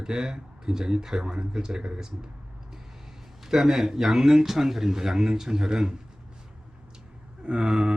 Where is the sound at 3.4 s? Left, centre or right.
Centre.